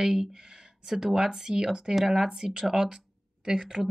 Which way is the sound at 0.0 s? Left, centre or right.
Centre.